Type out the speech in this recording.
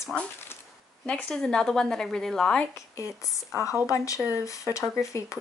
One. Next is another one that I really like. It's a whole bunch of photography put